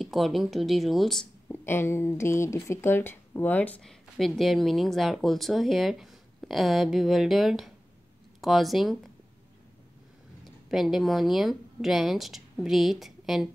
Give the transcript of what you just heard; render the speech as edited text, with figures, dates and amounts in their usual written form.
According to the rules, and the difficult words with their meanings are also here. Bewildered, causing pandemonium, drenched, breathe and.